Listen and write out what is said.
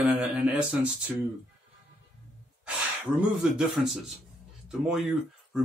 In essence, to remove the differences. The more you